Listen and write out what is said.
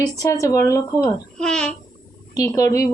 ইচ্ছা আছে বড় লোক হওয়ার? হ্যাঁ। কি করবি?